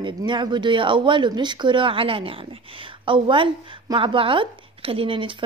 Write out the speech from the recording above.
بنعبده يا أول وبنشكره على نعمة. أول مع بعض خلينا نتفرج.